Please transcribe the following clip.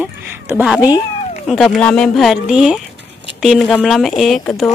तो भाभी गमला में भर दी है, 3 गमला में, 1 2।